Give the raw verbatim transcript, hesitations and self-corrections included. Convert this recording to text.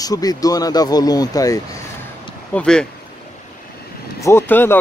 Subidona da Volunta aí. Vamos ver. Voltando.